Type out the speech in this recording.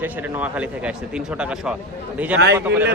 সেটা নোয়াখালী থেকে আসছে, 300 টাকা শ। ভেজাটা কত করে?